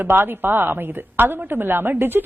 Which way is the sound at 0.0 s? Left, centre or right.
Right.